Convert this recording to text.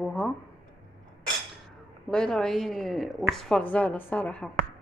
والله راهي وصفه غزاله صراحة.